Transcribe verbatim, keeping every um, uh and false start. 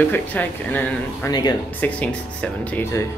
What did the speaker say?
A quick take, and then I need to get sixteen seventy to.